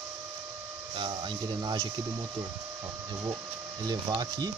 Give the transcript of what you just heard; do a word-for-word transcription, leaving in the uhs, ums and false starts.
A, a engrenagem aqui do motor. Ó, eu vou elevar aqui.